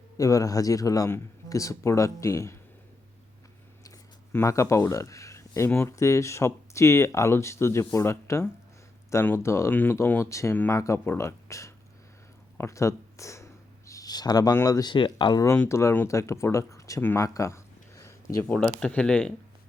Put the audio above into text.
এবার হাজির হলাম কিছু প্রোডাক্ট নিয়ে। মাকা পাউডার এই মুহূর্তে সবচেয়ে আলোচিত যে প্রোডাক্টটা, তার মধ্যে অন্যতম হচ্ছে মাকা প্রোডাক্ট। অর্থাৎ সারা বাংলাদেশে আলোড়ন তোলার মতো একটা প্রোডাক্ট হচ্ছে মাকা। যে প্রোডাক্টটা খেলে